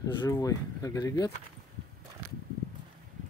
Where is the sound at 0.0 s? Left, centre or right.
Centre.